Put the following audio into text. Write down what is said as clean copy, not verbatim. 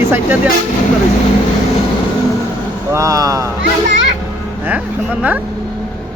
এই সাইডটা দিয়ে সুন্দর হয়েছে। ওয়াও, হ্যাঁ, সুন্দর না?